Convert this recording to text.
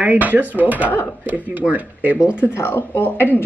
I just woke up, if you weren't able to tell. Well, I didn't